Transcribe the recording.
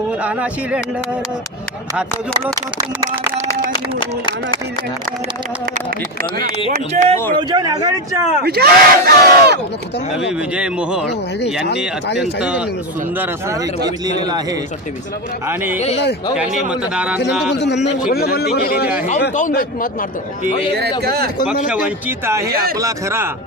आणा सिलेंडर, हात जोडतो तुम्हाला, निवडून आणा सिलेंडर. हे कवी मोहोळ, बहुजन आघाडीचा. कवी विजय मोहोळ यांनी अत्यंत सुंदर असं हे गीत लिहिलेलं आहे आणि त्यांनी मतदारांना अशी विनंती केलेली आहे की पक्ष वंचित आहे आपला खरा.